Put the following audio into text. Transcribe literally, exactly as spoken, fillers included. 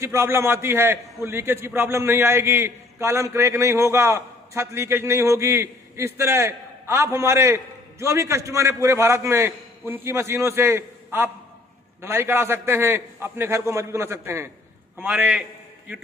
की प्रॉब्लम आती है, वो लीकेज की प्रॉब्लम नहीं आएगी, कॉलम क्रैक नहीं होगा, छत लीकेज नहीं होगी। इस तरह आप हमारे जो भी कस्टमर है पूरे भारत में, उनकी मशीनों से आप ढलाई करा सकते हैं, अपने घर को मजबूत बना सकते हैं। हमारे।